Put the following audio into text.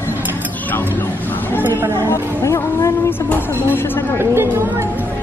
Ay, sa'yo pala. Ay, oo nga, no, may sabaw-sabaw siya sa loob.